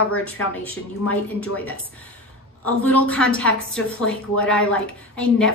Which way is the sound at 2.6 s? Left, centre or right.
Centre.